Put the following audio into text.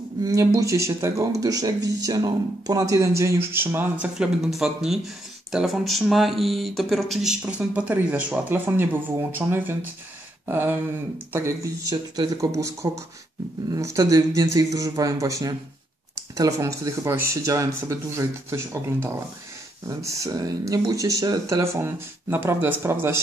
Nie bójcie się tego, gdyż jak widzicie, no, ponad jeden dzień już trzyma, za chwilę będą 2 dni. Telefon trzyma i dopiero 30% baterii zeszło, a telefon nie był wyłączony, więc tak jak widzicie, tutaj tylko był skok. No, wtedy więcej zużywałem właśnie telefonu, wtedy chyba siedziałem sobie dłużej, to coś oglądałem. Więc nie bójcie się, telefon naprawdę sprawdza się.